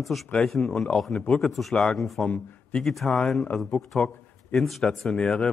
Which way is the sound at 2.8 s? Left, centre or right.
Centre.